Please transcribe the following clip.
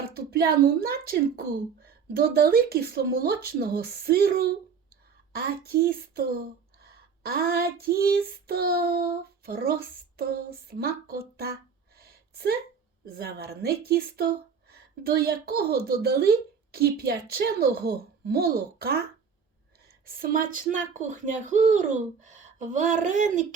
Картопляну начинку додали кисломолочного сиру, а тісто просто смакота. Це заварне тісто, до якого додали кип'яченого молока. Смачна кухня гуру, вареники.